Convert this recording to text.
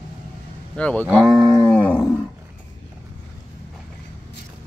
Rất là bự con.